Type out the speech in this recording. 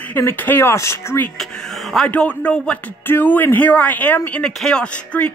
In the chaos streak. I don't know what to do, and here I am in the chaos streak.